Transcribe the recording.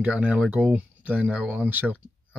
Get an early goal, then it'll